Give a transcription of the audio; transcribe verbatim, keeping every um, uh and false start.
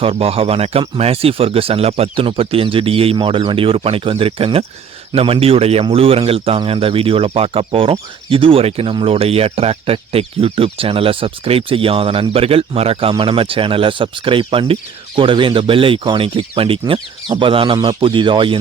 சார்பாக வணக்கம். மேசி ஃபர்கசனில் பத்து முப்பத்தி அஞ்சு டிஐ மாடல் வண்டி விற்பனைக்கு வந்திருக்குங்க. இந்த வண்டியுடைய முழு விவரங்கள் தாங்க இந்த வீடியோவில் பார்க்க போகிறோம். இது வரைக்கும் நம்மளுடைய டிராக்டர் டெக் யூடியூப் சேனலை சப்ஸ்கிரைப் செய்யாத நண்பர்கள் மறக்காம நம்ம சேனலை சப்ஸ்கிரைப் பண்ணி கூடவே இந்த பெல் ஐக்கானை கிளிக் பண்ணிக்கங்க. அப்போ தான் நம்ம புதிதாக.